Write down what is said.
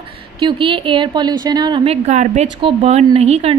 क्योंकि ये air pollution है और हमें गार्बेज को बर्न नहीं करना।